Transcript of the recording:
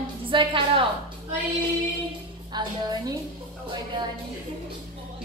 Diz oi, Carol. Oi! A Dani. Oi, Dani.